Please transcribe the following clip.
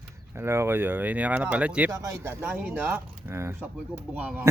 Hello ko yun. Ini ka na pala, Chip. Kakaedad, nahina. Ah. Sa ko bunganga.